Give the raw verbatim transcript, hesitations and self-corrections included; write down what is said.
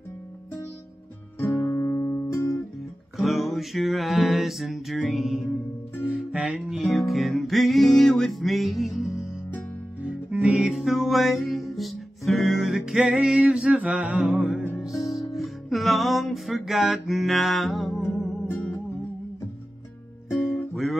Close your eyes and dream, and you can be with me. Neath the waves, through the caves of ours, long forgotten now. We're